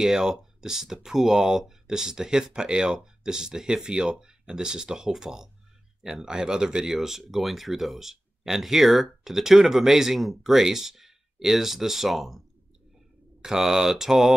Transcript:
Hiel, this is the Pual, this is the Hithpael, this is the Hiphil, and this is the Hophal. And I have other videos going through those. And here, to the tune of Amazing Grace, is the song. Katol.